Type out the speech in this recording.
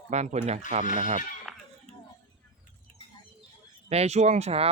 บ้านพลยางคำนะครับ ในช่วงเช้า